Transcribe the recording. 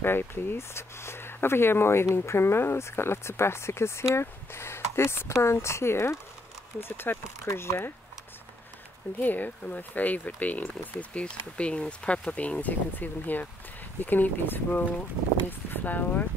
Very pleased. Over here, more evening primrose. Got lots of brassicas here. This plant here is a type of courgette. And here are my favourite beans, these beautiful beans, purple beans. You can see them here. You can eat these raw. There's the flower.